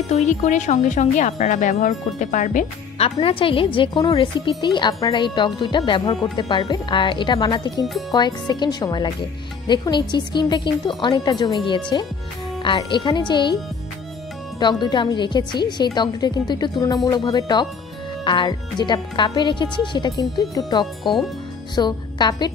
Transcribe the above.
তৈরি করে সঙ্গে সঙ্গে আপনারা ব্যবহার করতে পারবেন। আপনারা চাইলে যে কোনো রেসিপিতেই আপনারা এই টক দইটা ব্যবহার করতে পারবেন। আর এটা বানাতে কিন্তু কয়েক সেকেন্ড সময় লাগে। দেখুন, এই চিজ ক্রিমটা কিন্তু অনেকটা জমে গিয়েছে। আর এখানে যে এই টক দইটা আমি রেখেছি সেই টক দইটা কিন্তু একটু তুলনামূলকভাবে টক, আর যেটা কাপে রেখেছি সেটা কিন্তু একটু টক কম। সো কাপের